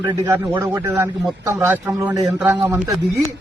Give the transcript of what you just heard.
రెడ్డి గారిని ఓడగొట్టేదానికి మొత్తం రాష్ట్రంలో ఉండే యంత్రాంగం అంతా దిగి.